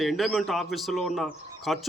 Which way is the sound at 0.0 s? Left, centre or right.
Centre.